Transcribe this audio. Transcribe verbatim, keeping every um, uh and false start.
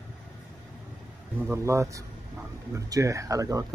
مظلات مرجيح على قولتهم.